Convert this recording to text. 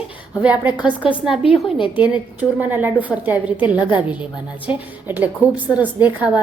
હવે આપણે ખસખસના બી હોય ને તેને ચૂરમાના લાડુ ફરતે આવી રીતે લગાવી લેવાના છે, એટલે ખૂબ સરસ દેખાવા.